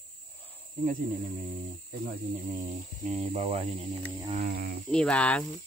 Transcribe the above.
Tengok sini ni, Mi. Tengok sini, Mi. Ni bawah sini ni, Mi. Ha. Ni, Bang.